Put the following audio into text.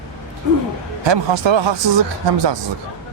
Hem hastalara haksızlık hem bize haksızlık.